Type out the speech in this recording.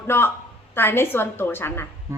เนาะแต่ในส่วนตัวฉันน่ะ